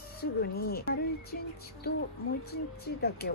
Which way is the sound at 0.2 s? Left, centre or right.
Left.